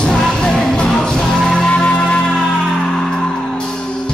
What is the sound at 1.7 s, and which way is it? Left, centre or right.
Music, left.